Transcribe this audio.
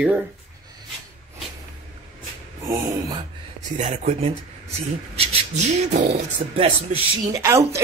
Here. Boom. See that equipment? See? It's the best machine out there.